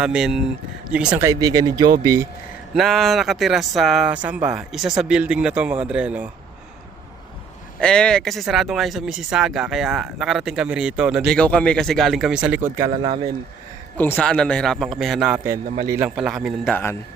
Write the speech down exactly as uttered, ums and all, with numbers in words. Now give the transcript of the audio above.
Namin yung isang kaibigan ni Joby na nakatira sa Samba. Isa sa building na to, mga dre, no? Eh, kasi sarado nga yung sa Mississauga, kaya nakarating kami rito. Naligaw kami kasi galing kami sa likod, kala namin kung saan na nahirapan kami hanapin, na mali lang pala kami ng daan.